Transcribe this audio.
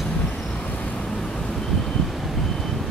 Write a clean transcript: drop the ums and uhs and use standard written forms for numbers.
(no speech)